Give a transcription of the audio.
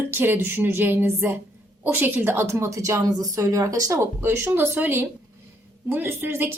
Kere düşüneceğinizi, o şekilde adım atacağınızı söylüyor arkadaşlar. Ama şunu da söyleyeyim. Bunun üstünüzdeki